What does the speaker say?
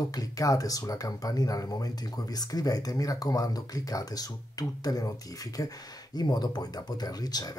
Cliccate sulla campanina nel momento in cui vi iscrivete, mi raccomando cliccate su tutte le notifiche in modo poi da poter ricevere.